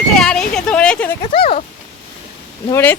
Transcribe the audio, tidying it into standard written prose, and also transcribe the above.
আর এই যে ধরেছে, দেখেছো? ধরে।